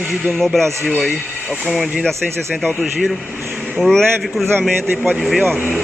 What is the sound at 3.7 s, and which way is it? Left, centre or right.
A man's voice, centre.